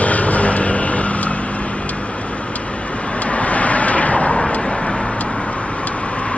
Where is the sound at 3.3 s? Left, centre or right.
Left.